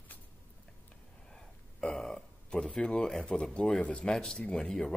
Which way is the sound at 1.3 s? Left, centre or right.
Centre.